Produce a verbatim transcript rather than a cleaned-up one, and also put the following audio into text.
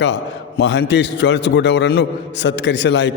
ಮಹಾಂತೇಶ್ ಚೊಳಚಗುಡ್ ಅವರನ್ನು ಸತ್ಕರಿಸಲಾಯಿತು.